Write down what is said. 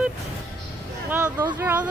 Well, those are all the